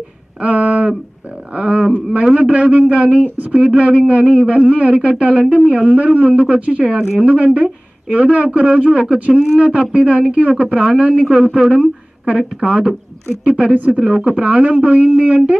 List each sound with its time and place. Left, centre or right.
0.4 s a man's voice: right
3.6 s a man's voice: right